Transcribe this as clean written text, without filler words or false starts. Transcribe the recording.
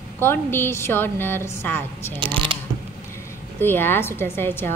conditioner saja. Itu ya, sudah saya jawab.